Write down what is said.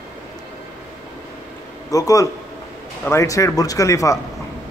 Gokul, right side Burj Khalifa.